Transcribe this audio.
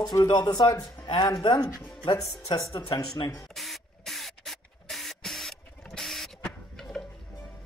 Through the other side, and then let's test the tensioning.